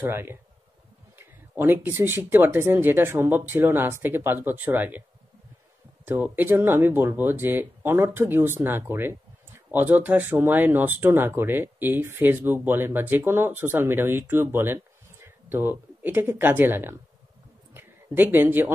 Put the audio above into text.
আগে। অনেক কিছুই শিখতে পারতেছেন যেটা সম্ভব ছিল না আজ থেকে 5 বছর আগে। তো এজন্য আমি বলবো যে অনর্থক ইউজ না করে, অযথা সময় নষ্ট না করে এই ফেসবুক বলেন বা যে কোনো সোশ্যাল মিডিয়া, ইউটিউব বলেন, তো এটাকে কাজে লাগান। দেখবেন যে।